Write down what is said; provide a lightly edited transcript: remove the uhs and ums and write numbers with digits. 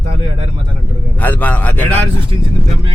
మతాలు ఎడారి మతాలు అంటారు కదా. అది ఎడారి సృష్టించింది బ్రహ్మే.